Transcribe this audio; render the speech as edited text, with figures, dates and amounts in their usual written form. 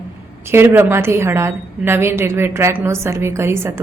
ખેડબ્રહ્માથી હડાદ નવીન railway ટ્રેકનો સર્વે કરી.